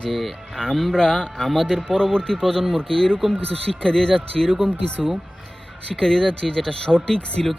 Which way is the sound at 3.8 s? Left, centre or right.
Left.